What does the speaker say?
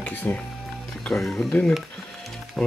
Якісні цікавий годинник.